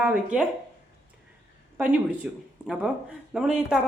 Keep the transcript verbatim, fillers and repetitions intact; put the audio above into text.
വാവയ്ക്ക് പനി പിടിച്ചു. അപ്പോൾ നമ്മൾ ഈ തറ.